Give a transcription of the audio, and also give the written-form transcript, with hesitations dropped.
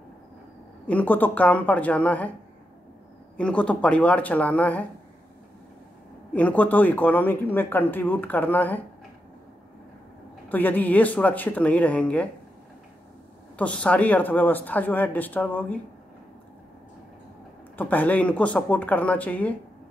इनको तो काम पर जाना है, इनको तो परिवार चलाना है, इनको तो इकोनॉमी में कंट्रीब्यूट करना है। तो यदि ये सुरक्षित नहीं रहेंगे तो सारी अर्थव्यवस्था जो है डिस्टर्ब होगी। तो पहले इनको सपोर्ट करना चाहिए।